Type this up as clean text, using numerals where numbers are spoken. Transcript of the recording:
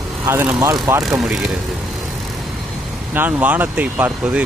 அது நம்மால் பார்க்க முடிகிறது. நான் வானத்தை பார்ப்பது.